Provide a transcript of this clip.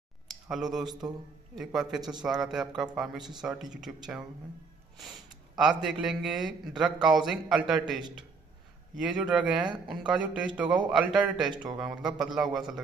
Hello दोस्तों, एक बार फिर से स्वागत है आपका pharmacy short YouTube channel में। आज देख लेंगे drug causing alter test. ये जो ड्रग है उनका जो टेस्ट होगा वो अल्टर्ड टेस्ट होगा, मतलब बदला हुआ सा।